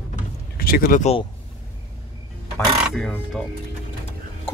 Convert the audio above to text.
You can check the little bikes there on top.